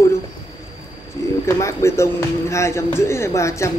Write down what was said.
thôi. Chỉ cái mác bê tông 250 hay 300.